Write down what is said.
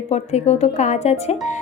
এরপর থেকেও তো কাজ আছে।